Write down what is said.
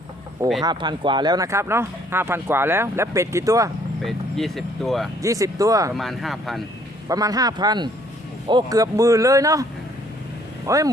โอ้5,000กว่าแล้วนะครับเนาะ5,000กว่าแล้ว และเป็ดกี่ตัว เป็ด20ตัว 20 ตัว ประมาณ 5,000 ประมาณ 5,000 โอ้เกือบหมื่นเลยเนาะโอ้ย。